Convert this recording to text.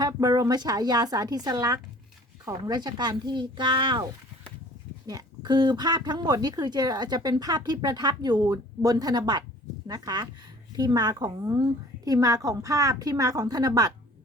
ระบรมฉายาสาธิสลักษณ์ของรัชกาลที่ 9เนี่ยคือภาพทั้งหมดนี่คือจะเป็นภาพที่ประทับอยู่บนธนบัตรนะคะ ที่มาของภาพที่มาของธนบัตร